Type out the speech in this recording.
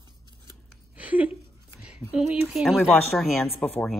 Umi, you can't. And we washed our hands beforehand.